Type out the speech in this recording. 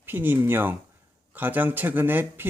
핀 입력, 가장 최근에 핀.